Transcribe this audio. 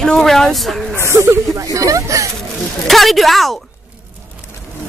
Oreos. Can I do it out?